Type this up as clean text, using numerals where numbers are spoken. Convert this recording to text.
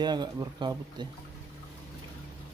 Agak berkabut ya.